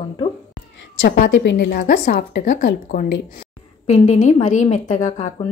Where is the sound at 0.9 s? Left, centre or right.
Left.